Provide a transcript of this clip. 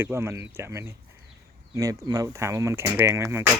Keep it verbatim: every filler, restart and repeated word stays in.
สึกว่ามันจะไม่นี่ เนี่ยมาถามว่ามันแข็งแรงไหมมันก็